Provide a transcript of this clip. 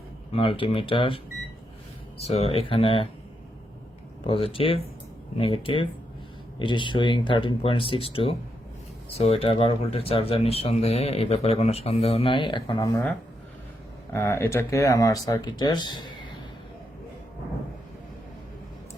Multimeter. So এখানে positive, negative, it is showing 13.62। So এটা 12 ভোল্টের চার্জার নিঃসন্দেহে, এই ব্যাপারে কোনো সন্দেহ নাই। এখন আমরা এটাকে আমার সার্কিটের